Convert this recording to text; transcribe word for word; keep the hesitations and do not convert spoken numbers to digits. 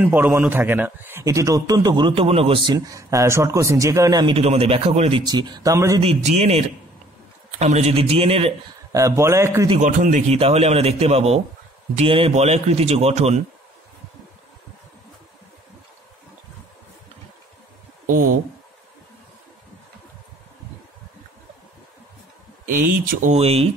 পরমাণু থাকে না। এটি একটা অত্যন্ত গুরুত্বপূর্ণ question, short question, যে কারণে আমি একটু তোমাদের ব্যাখ্যা করে দিচ্ছি। তো আমরা যদি ডিএনএর আমরা যদি ডিএনএর বলয়াকৃতি গঠন দেখি, তাহলে আমরা দেখতে পাবো ডিএনএর বলয়াকৃতি যে গঠন, ও H O H.